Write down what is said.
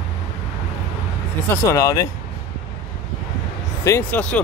Sensacional, né? Sensacional.